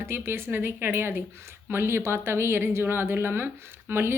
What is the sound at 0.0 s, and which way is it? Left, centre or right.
A woman's voice, right.